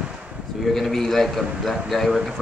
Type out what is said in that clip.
So you're gonna be like a black guy working for